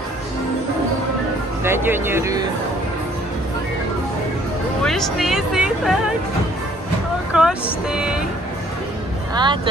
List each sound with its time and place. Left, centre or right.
1.6 s speech: centre
4.8 s speech: centre
7.3 s speech: centre
9.3 s speech: centre